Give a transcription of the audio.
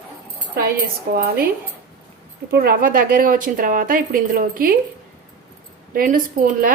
Fry చేసుకోవాలి. ఇప్పుడు రవ్వ దగ్గరగా వచ్చిన తర్వాత ఇప్పుడు ఇందులోకి 2 స్పూన్ల